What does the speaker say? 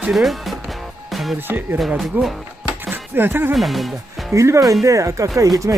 를 잠그듯이 열어가지고 탁 소리 납니다. wheelie bar가 있는데 아까 얘기했지만.